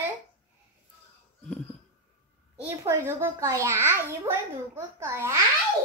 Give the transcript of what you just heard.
이 볼 누구 거야? 이 볼 누구 거야?